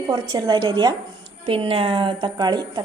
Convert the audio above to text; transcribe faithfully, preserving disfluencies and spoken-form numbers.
കുറച്ച് ചെറുതായിട്ട് അരിയുക. പിന്നെ തക്കാളി.